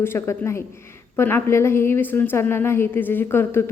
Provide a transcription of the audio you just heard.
शकत नाही. पण आपल्याला हेही विसरून चालणार नाही तिचे जे कर्तृत्व.